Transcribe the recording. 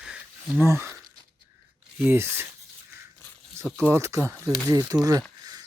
Воно є. Закладка везде тоже.